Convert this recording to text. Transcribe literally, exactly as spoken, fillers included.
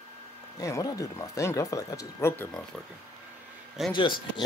Man, what I do to my finger? I feel like I just broke that motherfucker. Ain't just.